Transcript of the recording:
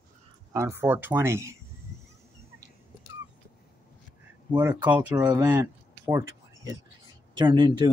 On 420. What a cultural event 420 has turned into.